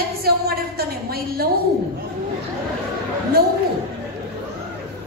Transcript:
Save ಮಾಡಿರ್ತಾನೆ, my love love.